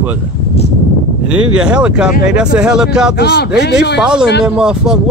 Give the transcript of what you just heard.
Was it? And then the helicopter, hey, that's a helicopter. No, they following that motherfucker.